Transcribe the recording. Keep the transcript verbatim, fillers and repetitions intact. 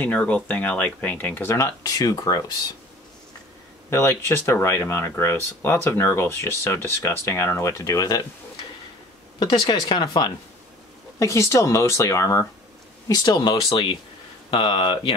Nurgle thing I like painting because they're not too gross. They're like just the right amount of gross. Lots of Nurgle's just so disgusting, I don't know what to do with it. But this guy's kind of fun. Like, he's still mostly armor. He's still mostly, uh, you know,